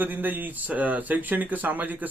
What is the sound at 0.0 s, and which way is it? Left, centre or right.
Speech, right.